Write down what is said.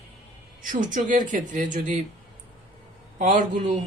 সূচকের ক্ষেত্রে যদি পাওয়ারগুলো